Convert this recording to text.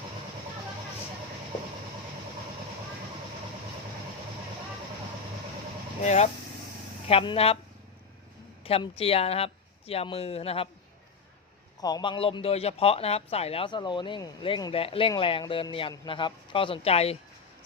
นี่ครับ cam นะครับ cam เจียนะครับ เจียมือนะครับ ของบังลมโดยเฉพาะนะครับ ใส่แล้ว slow นิ่งเร่งแรงเดินเนียนนะครับ ก็สนใจ